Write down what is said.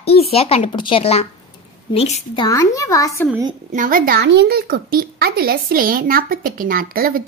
ஈஸியாக கண்டுபிடிச்சிடலாம். நெக்ஸ்ட், தானிய வாசமுன் நவ தானியங்கள் கொட்டி அதுல சிலையை 48 நாட்களை.